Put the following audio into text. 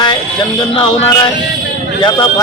जनगणना होणार आहे, याचा.